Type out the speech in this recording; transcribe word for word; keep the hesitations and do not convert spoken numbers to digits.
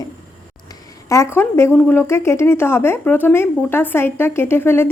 এখন বেগুনগুলোকে কেটে নিতে হবে। প্রথমে বোটার সাইডটা কেটে ফেলে।